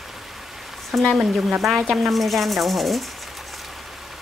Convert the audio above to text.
Hôm nay mình dùng là 350g đậu hũ.